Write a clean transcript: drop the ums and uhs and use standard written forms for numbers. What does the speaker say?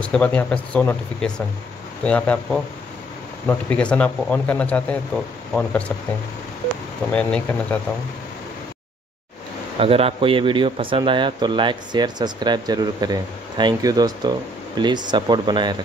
उसके बाद यहाँ पे शो नोटिफिकेशन, तो यहाँ पे आपको नोटिफिकेशन आपको ऑन करना चाहते हैं तो ऑन कर सकते हैं, तो मैं नहीं करना चाहता हूँ। अगर आपको ये वीडियो पसंद आया तो like share subscribe ज़रूर करें। Thank you दोस्तों, प्लीज़ सपोर्ट बनाए रखें।